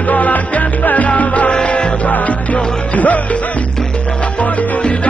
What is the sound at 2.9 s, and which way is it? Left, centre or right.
Music, left.